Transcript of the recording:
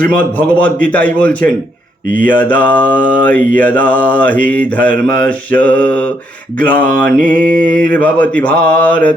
শ্রীমদ্ ভগবদ গীতাই বলছেন, যদা যদা হি ধর্মস্য গ্লানির্ভবতি ভারত।